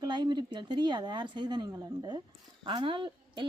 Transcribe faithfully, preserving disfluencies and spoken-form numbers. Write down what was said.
இருப்பீர்கள், தெரியாது யார் செய்த நீங்களண்டு. ஆனால்.